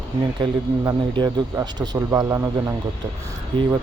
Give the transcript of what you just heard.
ನಿನ್ನ ಕೈಲಿ ನನ್ನ ಹಿಡಿಯೋದು ಅಷ್ಟು ಸುಲಭ ಅಲ್ಲ ಅನ್ನೋದು ನಂಗೆ ಗೊತ್ತು. ಇವತ್ತು.